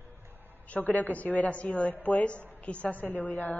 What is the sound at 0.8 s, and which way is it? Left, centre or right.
A woman's voice, left.